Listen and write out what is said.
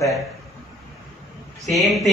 है। Same thing.